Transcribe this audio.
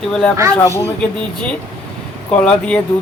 রাত্রিবেলা এখন সাবু মেখে দিয়েছি, কলা দিয়ে দুধ।